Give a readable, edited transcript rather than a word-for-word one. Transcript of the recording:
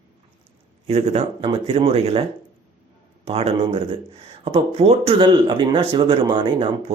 இதுக்கு தான் நம்ம திருமுறைகளை பாடணுங்கிறது. அப்போ போற்றுதல் அப்படின்னா சிவபெருமானை நாம்